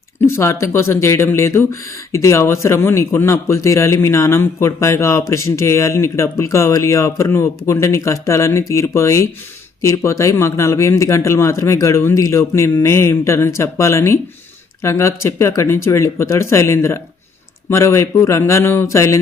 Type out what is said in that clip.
నువ్వు స్వార్థం కోసం చేయడం లేదు, ఇది అవసరము, నీకున్న అప్పులు తీరాలి, మీ నాన్నమ్మ కూడా పైగా ఆపరేషన్ చేయాలి, నీకు డబ్బులు కావాలి, ఈ ఆఫర్ నువ్వు ఒప్పుకుంటే నీ కష్టాలన్నీ తీరిపోతాయి, మాకు 48 గంటలు మాత్రమే గడువు ఉంది, ఈ లోపు నిర్ణయం ఏమిటనేది చెప్పాలని రంగాకు చెప్పి అక్కడి నుంచి వెళ్ళిపోతాడు శైలేంద్ర. మరోవైపు రంగాను శైలేంద్ర.